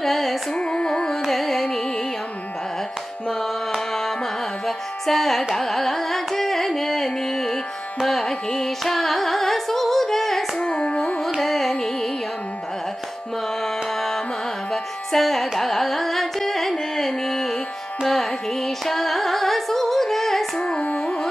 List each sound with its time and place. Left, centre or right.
0.0 s carnatic music: centre
0.6 s music: left
1.2 s music: centre
3.3 s tabla: centre
4.6 s music: centre
5.6 s carnatic music: centre
8.1 s music: centre
10.6 s carnatic music: left
11.4 s carnatic music: centre
14.7 s music: centre
15.6 s carnatic music: centre
18.0 s music: centre
20.8 s carnatic music: left